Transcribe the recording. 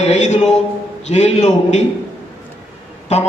5లో జైల్లో ఉండి తమ